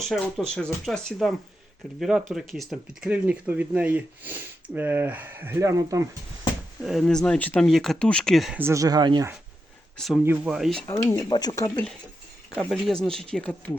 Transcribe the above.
Ще ото ще запчасті дам, карбюратор, якийсь там підкрильник, то від неї. Гляну там, не знаю, чи там є катушки зажигання. Сумніваюсь, але ні, бачу кабель. Кабель є, значить, є катушка.